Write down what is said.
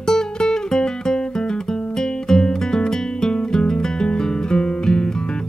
(no speech)